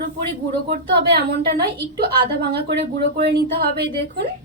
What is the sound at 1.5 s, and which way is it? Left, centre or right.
Speech, right.